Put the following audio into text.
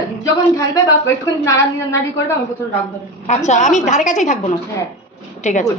যখন ঢালবে বা একটুখানি নাড়ানাড়ি করবে, আমার প্রচুর রাগ ধরে। আচ্ছা, আমি ধারে কাছেই থাকবো না। হ্যাঁ। ঠিক আছে।